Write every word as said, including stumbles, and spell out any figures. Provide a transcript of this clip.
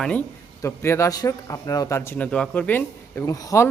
তো প্রিয় দর্শক, আপনারাও তার জন্য দোয়া করবেন এবং হল।